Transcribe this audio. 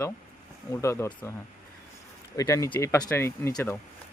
দাও, উল্টো ধরছো, হ্যাঁ, ওইটা নিচে, এই পাশটা নিচে দাও।